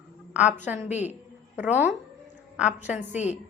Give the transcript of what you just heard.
Option B Rome, option C.